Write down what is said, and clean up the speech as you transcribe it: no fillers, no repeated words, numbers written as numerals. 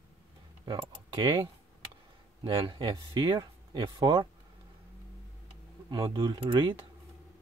Now, okay, then F4, module read.